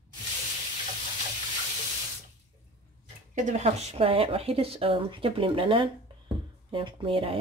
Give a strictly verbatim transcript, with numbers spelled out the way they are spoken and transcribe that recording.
Kadib waxaan ku shubayaa wax yaris oo jab liin dhanaan ayaan ku miiraya.